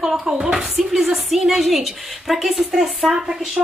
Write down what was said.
Coloca o outro, simples assim, né, gente? Pra que se estressar? Pra que chorar?